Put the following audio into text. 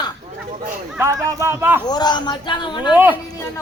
வா வா வா வா. பூரா மச்சான ஒண்ணா.